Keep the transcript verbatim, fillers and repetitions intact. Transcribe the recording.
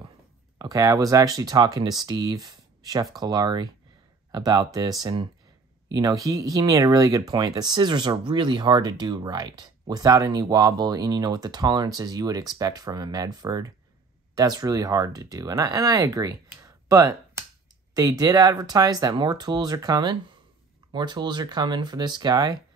Okay, I was actually talking to Steve, Chef Kalari, about this, and, you know, he, he made a really good point that scissors are really hard to do right without any wobble and, you know, with the tolerances you would expect from a Medford. That's really hard to do, and I, and I agree. But they did advertise that more tools are coming. More tools are coming for this guy.